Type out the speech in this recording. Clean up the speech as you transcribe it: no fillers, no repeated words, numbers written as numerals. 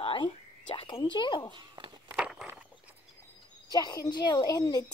By Jack and Jill. Jack and Jill in the